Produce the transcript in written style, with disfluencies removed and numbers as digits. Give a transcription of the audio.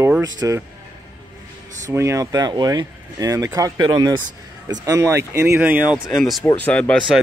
Doors to swing out that way. And the cockpit on this is unlike anything else in the sport side-by-side.